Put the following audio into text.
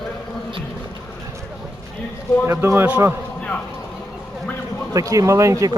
Я думаю, що такий маленький.